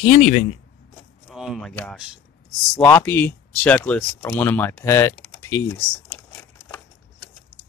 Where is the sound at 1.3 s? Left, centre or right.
Centre.